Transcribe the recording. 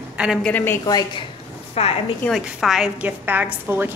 And I'm gonna make like five, I'm making like five gift bags full of